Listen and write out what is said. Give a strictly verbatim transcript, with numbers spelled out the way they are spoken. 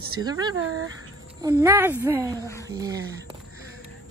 To the river. And that's very Yeah.